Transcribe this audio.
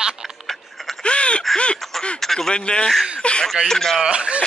ごめんね。仲いいな。